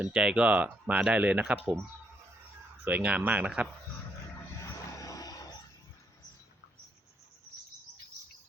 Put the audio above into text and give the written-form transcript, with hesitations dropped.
นใจก็มาได้เลยนะครับผม สวยงามมากนะครับ